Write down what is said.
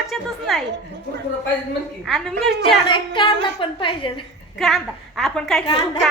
लक्षातच नाही. कुरकुरं पाहिजे म्हण की. आणि मिरच्या. एक कांदा पण पाहिजे. कांदा आपण काय करू?